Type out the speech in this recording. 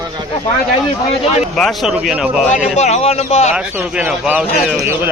1200 રૂપિયાનો ભાવ છે. 1200 રૂપિયાનો ભાવ છે. જો.